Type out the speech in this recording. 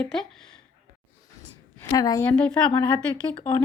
খেতে। হ্যাঁ, রায়ান রাইফা আমার হাতের কেক অনেক।